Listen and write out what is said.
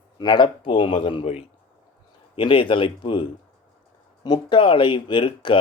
நடப்போம் அதன் வழி. இன்றைய தலைப்பு, முட்டாளை வெறுக்காதே.